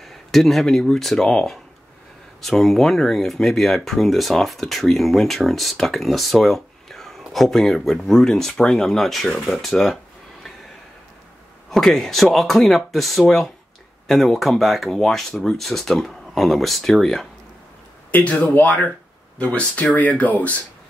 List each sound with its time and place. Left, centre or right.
0.0 s speech: centre
11.7 s speech: centre
18.1 s speech: left